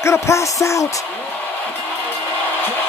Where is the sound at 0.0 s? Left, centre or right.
Left.